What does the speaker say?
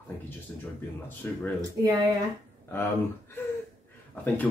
I think he just enjoyed being in that suit, really. Yeah. I think you'll